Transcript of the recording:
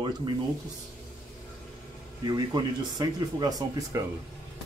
8 minutos e o ícone de centrifugação piscando.